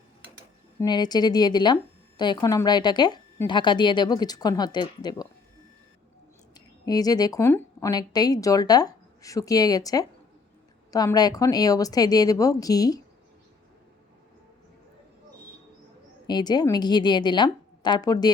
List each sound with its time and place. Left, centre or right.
0.8 s a woman's voice: centre
6.5 s a woman's voice: centre
16.2 s a woman's voice: centre